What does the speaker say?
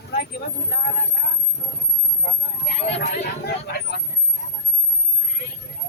อะไรเก็บไว้บูชานะครับ